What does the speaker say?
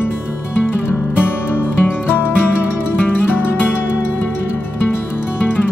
(no speech)